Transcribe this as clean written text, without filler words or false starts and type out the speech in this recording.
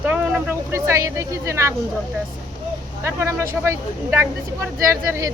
তখন আমরা উপরে চাইয়ে দেখি যে না আগুন জ্বলতে আছে। তারপর আমরা সবাই ডাক দিচ্ছি, পরে যার যার।